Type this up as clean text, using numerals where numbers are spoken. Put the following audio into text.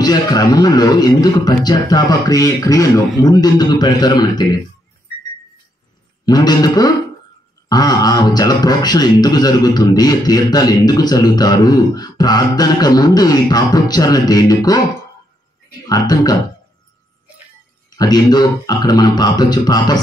పూజ క్రమంలో ఎందుకు పశ్చాత్తాప క్రియను ముందెందుకు పెడతారో మనకు తెలియదు. ముందెందుకు ఆ జల ప్రోక్షణ ఎందుకు జరుగుతుంది, తీర్థాలు ఎందుకు చల్లుతారు, ప్రార్థనకు ముందు ఈ పాపోచ్చారణ దేనికో అర్థం కాదు. అది ఎందో అక్కడ మనం పాప.